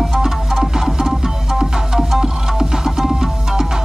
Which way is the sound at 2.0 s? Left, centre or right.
Centre.